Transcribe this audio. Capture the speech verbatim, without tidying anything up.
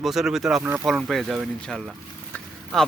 বছরের ভিতরে আপনারা ফলন পেয়ে যাবেন ইনশাল্লাহ।